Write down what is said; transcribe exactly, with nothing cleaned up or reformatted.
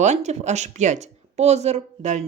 Талантів аж п'ять: позер, дальній.